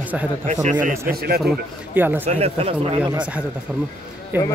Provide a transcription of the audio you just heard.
صحة تفرما، يا الله صحة تفرما، يا الله صحة تفرما، يا الله صحة تفرما، يا الله.